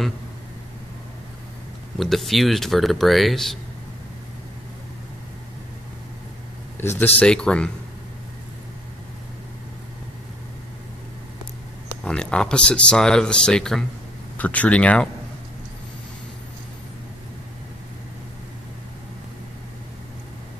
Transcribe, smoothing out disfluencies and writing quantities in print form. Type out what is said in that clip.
With the fused vertebrae is the sacrum. On the opposite side of the sacrum, protruding out,